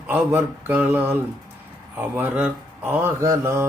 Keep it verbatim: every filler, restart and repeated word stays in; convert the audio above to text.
அவர்களால் அமரர் ஆகலா.